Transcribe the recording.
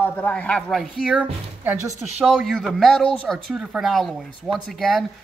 That I have right here. And just to show you, the metals are two different alloys. Once again,